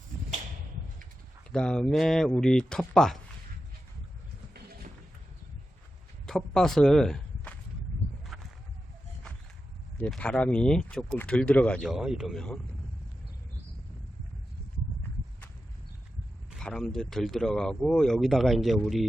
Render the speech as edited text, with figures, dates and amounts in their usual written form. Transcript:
그 다음에 우리 텃밭을 이제 바람이 조금 덜 들어가죠. 이러면 바람도 덜 들어가고, 여기다가 이제 우리